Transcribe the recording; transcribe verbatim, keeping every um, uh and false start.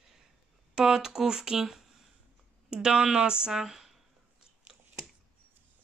Podkówki. Do nosa.